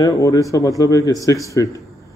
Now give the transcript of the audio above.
और इसका मतलब है कि 6 फीट।